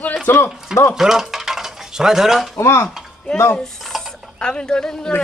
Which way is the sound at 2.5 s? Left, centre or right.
Left.